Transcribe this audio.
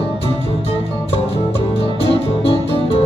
(no speech)